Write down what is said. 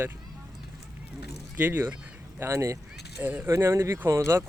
Geliyor. Yani önemli bir konuda.